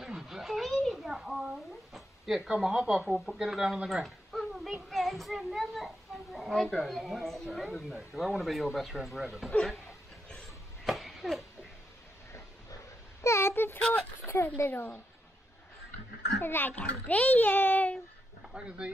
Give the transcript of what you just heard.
See it on. Yeah, come on, hop off. We'll get it down on the ground. I'll be there for another. Okay, that's sad, isn't it? Because I want to be your best friend forever, Patrick. Dad, the torch turned it off. And I can see you. I can see.